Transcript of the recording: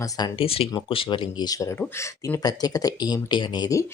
అండి శ్రీ ముక్కు శివలింగేశ్వరుడు. దీని ప్రత్యేకత ఏమిటి అనేది.